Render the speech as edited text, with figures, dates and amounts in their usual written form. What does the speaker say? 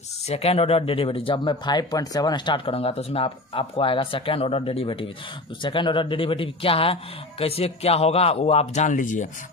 Second order derivative जब मैं 5.7 start करूंगा तो उसमें आपको आएगा second order derivative. तो second order derivative क्या है, कैसे क्या होगा वो आप जान लीजिए।